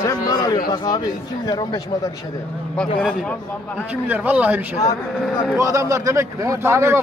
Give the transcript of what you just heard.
Sen mal alıyorsun bak abi 2 milyar 15 malda bir şey değil. Bak öyle değil. 2 milyar vallahi bir şey değil. Bu adamlar demek ki kurtarmıyor.